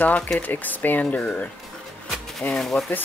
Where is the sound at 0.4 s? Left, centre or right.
Left.